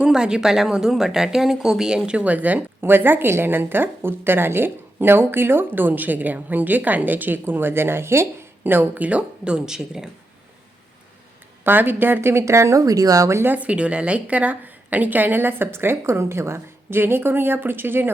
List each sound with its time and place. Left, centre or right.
0.0 s a woman's voice: centre
2.0 s speech: right
2.8 s a woman's voice: right; by 10.1 s centre
11.6 s a woman's voice: right
12.3 s speech: right
13.4 s a woman's voice: right